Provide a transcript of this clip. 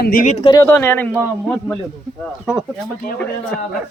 જીવિત કર્યો હતો ને એને મોત મળ્યો હતો. એમાંથી આપણે.